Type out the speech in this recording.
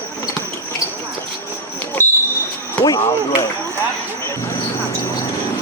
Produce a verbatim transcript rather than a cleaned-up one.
อุ้ย เอาด้วย